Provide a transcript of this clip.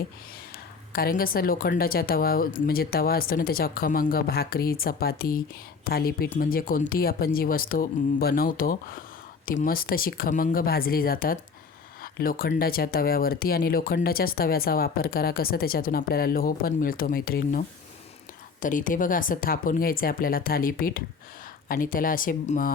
कारण कसं लोखंडाच्या तवा म्हणजे तवा असतो ना, त्याच्यावर खमंग भाकरी, चपाती, थालीपीठ म्हणजे कोणतीही आपण जी वस्तू बनवतो ती मस्त अशी खमंग भाजली जातात लोखंडाच्या तव्यावरती. आणि लोखंडाच्याच तव्याचा वापर करा, कसं त्याच्यातून आपल्याला लोह पण मिळतो मैत्रिणींनो. तर इथे बघा असं थापून घ्यायचं आहे आपल्याला थालीपीठ आणि त्याला असे.